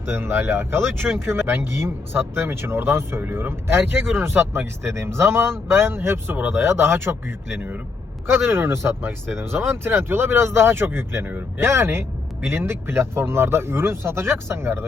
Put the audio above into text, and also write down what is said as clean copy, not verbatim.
Sattığınla alakalı. Çünkü ben giyim sattığım için oradan söylüyorum. Erkek ürünü satmak istediğim zaman ben Hepsiburada'ya daha çok yükleniyorum. Kadın ürünü satmak istediğim zaman Trendyol'a biraz daha çok yükleniyorum. Yani bilindik platformlarda ürün satacaksan kardeşim.